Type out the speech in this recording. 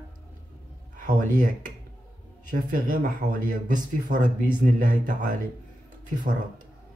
حواليك، شايف في غيمة حواليك، بس في فرج بإذن الله تعالى، في فرج.